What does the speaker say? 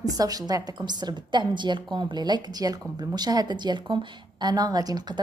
تنساوش الله يعطيكم السر بالدعم ديالكم، ب les likes ديالكم، بالمشاهدة ديالكم. أنا غادي نقدر.